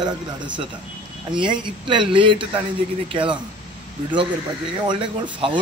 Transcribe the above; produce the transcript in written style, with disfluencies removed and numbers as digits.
धाडस जाता. आनी हें इतलें लेट ताणें जें कितें केलां विड्रॉ करपाचें, हें व्हडलें कोण फावो.